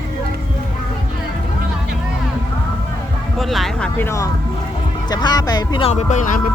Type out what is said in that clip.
คนหลายค่ะพี่น้อง จะพาไปพี่น้องไปเบิ่งหนังไป